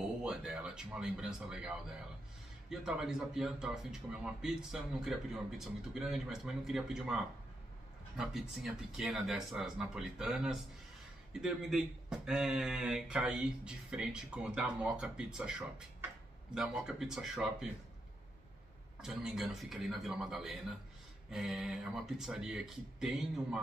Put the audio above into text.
Boa dela, tinha uma lembrança legal dela. E eu tava ali zapeando, tava a fim de comer uma pizza, não queria pedir uma pizza muito grande, mas também não queria pedir uma pizzinha pequena dessas napolitanas. E daí eu caí de frente com o Da Moca Pizza Shop. Da Moca Pizza Shop, se eu não me engano, fica ali na Vila Madalena. É uma pizzaria que tem uma